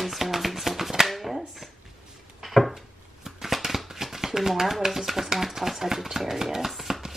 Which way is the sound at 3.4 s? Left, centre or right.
Centre.